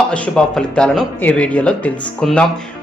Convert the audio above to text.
అశుభ ఫలితాలను ఈ వీడియోలో తెలుసుకుందాం.